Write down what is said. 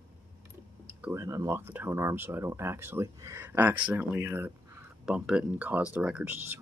Go ahead and unlock the tone arm so I don't accidentally bump it and cause the records to